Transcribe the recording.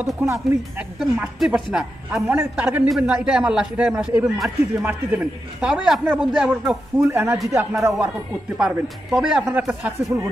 ততক্ষণ আপনি একদম মারতে পারছেন না, আর মনে টার্গেট নেবেন না এটাই আমার লাস্ট, এটাই আমার লাস্ট, এভাবে মারতে যাবেন, মারতে যাবেন, তবেই আপনার বন্ধু আবার একটা ফুল এনার্জিতে আপনারা ওয়ার্কআউট করতে পারবেন, তবেই আপনারা একটা সাকসেসফুল।